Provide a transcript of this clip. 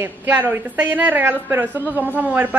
Claro, ahorita está llena de regalos, pero estos los vamos a mover para